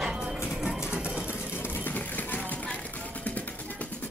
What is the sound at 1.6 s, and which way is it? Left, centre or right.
Music, left.